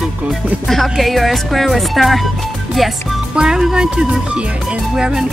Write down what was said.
Circle. Okay, you're a square or a star. Yes. What are we going to do here is we are going